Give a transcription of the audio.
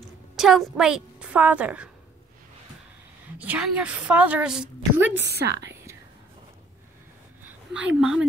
Tell my father. You're on your father's good side. My mom and